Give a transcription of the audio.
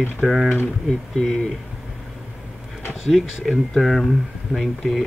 Term 86 and term 90.